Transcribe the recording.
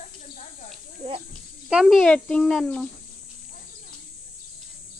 Come here, tingnan mo.